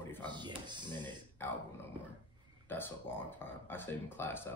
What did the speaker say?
45 minute album no more. That's a long time. I sit in class that